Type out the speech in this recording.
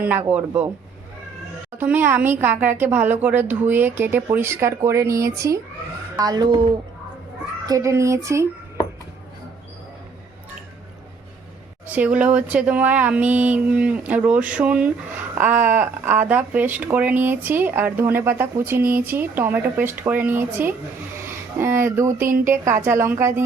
রান্না করব। প্রথমে আমি কাঁকড়াকে ভালো করে ধুয়ে কেটে পরিষ্কার করে নিয়েছি, আলু কেটে নিয়েছি। সেগুলো হচ্ছে তোমার আমি রসুন আদা পেস্ট করে নিয়েছি, আর ধনে পাতা কুচি নিয়েছি, টমেটো পেস্ট করে নিয়েছি, 2-3টে কাঁচা লঙ্কা।